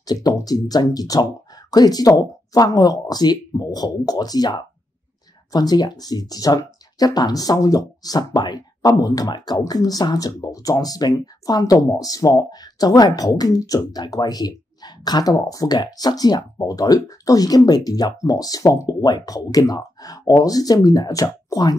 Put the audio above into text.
直到戰爭結束。佢哋知道返去俄羅斯冇好果之日。分析人士指出，一旦羞辱失敗，不滿同埋久經沙場武裝士兵返到莫斯科，就會係普京最大嘅威脅。卡德羅夫嘅7000人部隊都已經被調入莫斯科保衛普京啦。俄羅斯正面臨一場關